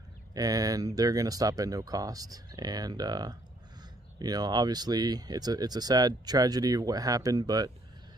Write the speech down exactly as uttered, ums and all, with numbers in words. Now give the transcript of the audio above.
And they're gonna stop at no cost. And, uh, you know, obviously it's a, it's a sad tragedy of what happened, but